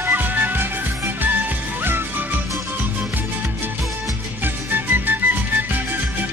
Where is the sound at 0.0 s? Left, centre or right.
Right.